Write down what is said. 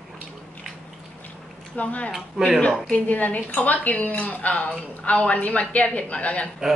ร้องไห้เหรอ ไม่ได้หรอก กินทีละนิดเขาว่ากินเอาอันนี้มาแก้เผ็ดหน่อยแล้วกัน